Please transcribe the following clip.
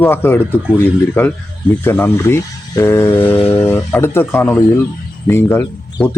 எடுத்து கூறியிருந்தீர்கள். மிக்க நன்றி. அடுத்த காணொளியில் நீங்கள்.